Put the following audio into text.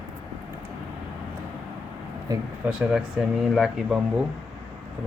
এক পাশে রাখছি আমি লাকি বাম্বু।